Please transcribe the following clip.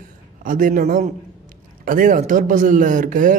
அது என்னென்னா, அதே தான் தேர்ட் பர்சனில் இருக்க.